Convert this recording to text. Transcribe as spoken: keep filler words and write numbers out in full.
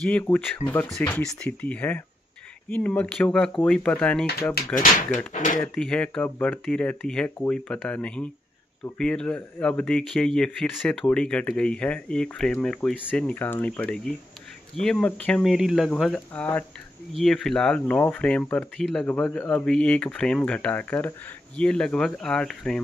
ये कुछ बक्से की स्थिति है। इन मक्खियों का कोई पता नहीं कब घट घटती रहती है, कब बढ़ती रहती है, कोई पता नहीं। तो फिर अब देखिए ये फिर से थोड़ी घट गई है, एक फ्रेम मेरे को इससे निकालनी पड़ेगी। ये मक्खियाँ मेरी लगभग आठ, ये फ़िलहाल नौ फ्रेम पर थी लगभग, अब एक फ्रेम घटाकर ये लगभग आठ फ्रेम।